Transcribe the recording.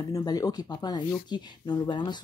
Bino bale. Ok papa, nayoki, naloba nanga.